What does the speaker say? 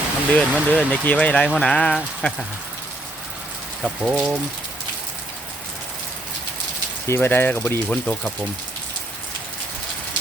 มันเดินมันเดินอย่าขี่ไว้ไรหัวหน้า ครับผม ขี่ไว้ได้ก็บดีฝนตกครับผม